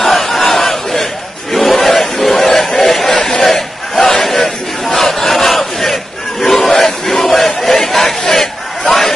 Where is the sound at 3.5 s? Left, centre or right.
Centre.